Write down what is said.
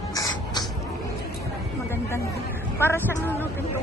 Magandang, para siyang ano, pinto.